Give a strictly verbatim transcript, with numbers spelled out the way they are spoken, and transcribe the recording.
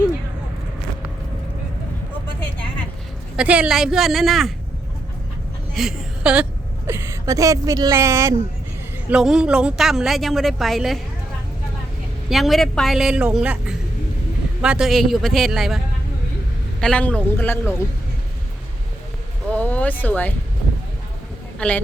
ประเทศยังหัน ประเทศอะไรเพื่อนนั่นน่ะ ประเทศฟินแลนด์ หลงหลงกำแล้วยังไม่ได้ไปเลย ยังไม่ได้ไปเลยหลงแล้ว ว่าตัวเองอยู่ประเทศอะไรวะกำลังหลงกำลังหลง โอ้สวย อะไร